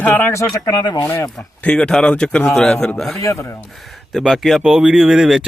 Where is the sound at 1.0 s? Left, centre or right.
Left.